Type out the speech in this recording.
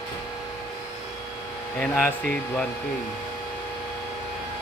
And acid 1K.